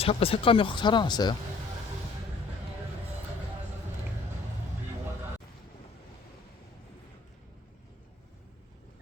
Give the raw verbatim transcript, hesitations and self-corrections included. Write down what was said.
색감이 확 살아났어요.